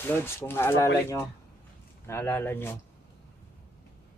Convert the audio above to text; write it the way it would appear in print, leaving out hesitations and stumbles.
Lods, kung naalala nyo.